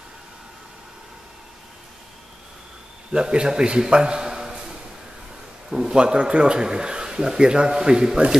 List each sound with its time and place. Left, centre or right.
3.1 s a man's voice: right
3.9 s a sound: right
5.7 s a man's voice: centre